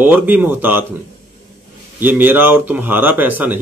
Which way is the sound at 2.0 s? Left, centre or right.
Centre.